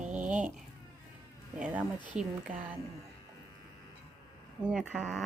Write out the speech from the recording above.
นี้ เดี๋ยวเรามาชิมกัน นี่นะคะ